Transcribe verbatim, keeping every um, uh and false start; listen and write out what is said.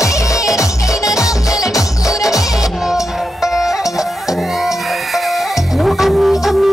రంగైన రామ్లాల టుంగూరమే. నువ్వు అమ్మి అమ్మి.